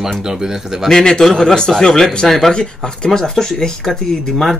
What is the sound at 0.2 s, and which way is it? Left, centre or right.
Speech, centre.